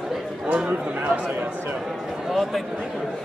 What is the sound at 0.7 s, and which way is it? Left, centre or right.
Speech, right.